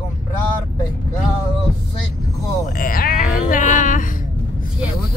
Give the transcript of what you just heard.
Comprar pescado seco.